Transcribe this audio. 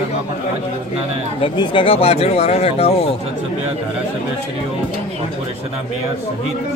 પણ આ જ યોજનાને જગદીશ કાકા, પાછળ વાળાને હટાવો. સંસદ સભ્ય, ધારાસભ્યશ્રીઓ, કોર્પોરેશનના મેયર સહિત.